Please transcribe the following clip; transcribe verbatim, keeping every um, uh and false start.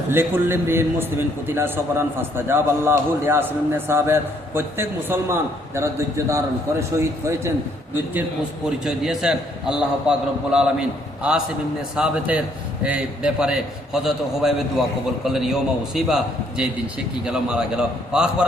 লিকুল্লি ইমরিইন মুসলিমিন কুতিলা সবরান ফাস্তাজাব আল্লাহু লিআসিম ইবনে সাবিত। প্রত্যেক মুসলমান যারা ধৈর্য ধারণ করে শহীদ হয়েছেন, ধৈর্যের পরিচয় দিয়েছেন, আল্লাহ পাক রব্বুল আলামিন আসিম ইবনে সাবেতের এই ব্যাপারে হযরত হুবাইবের দোয়া কবুল করলেন। ইয়ৌমা উসিবা, যেই দিন সে কি গেল, মারা গেল। আকবর।